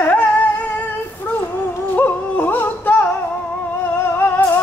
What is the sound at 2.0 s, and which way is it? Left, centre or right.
Yodeling, left.